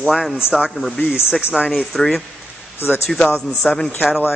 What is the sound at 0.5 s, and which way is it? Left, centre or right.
Speech, centre.